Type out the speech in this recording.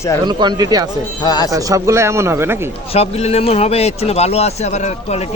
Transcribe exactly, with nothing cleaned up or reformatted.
এখন কোয়ান্টিটি আছে? হ্যাঁ, আছে। আচ্ছা, সবগুলো এমন হবে নাকি? সবগুলো এমন হবে, এর চেয়ে ভালো আছে আবার কোয়ালিটি।